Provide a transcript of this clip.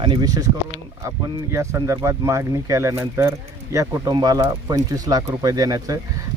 आणि विशेष करून आपण या संदर्भात मागणी केल्यानंतर या कुटुंबाला 25 लाख रुपये देण्याचं.